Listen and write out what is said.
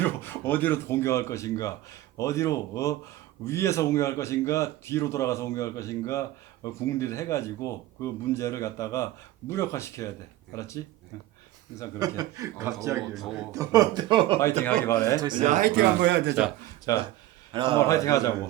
어디로 공격할 것인가, 어디로 위에서 공격할 것인가, 뒤로 돌아가서 공격할 것인가, 궁리를 해가지고 그 문제를 갖다가 무력화시켜야 돼. 알았지? 항상 그렇게 갑자기. 더워. 파이팅 하기 바래. 자, 화이팅 한번 해야 되죠. 자, 한번 파이팅 하자고.